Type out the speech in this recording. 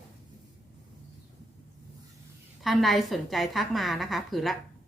ท่านใดสนใจทักมานะคะผืนละ